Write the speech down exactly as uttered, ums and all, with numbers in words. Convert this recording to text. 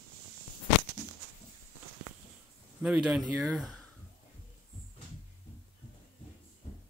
Maybe down here.